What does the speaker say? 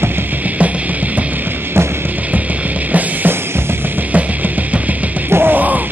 Porra!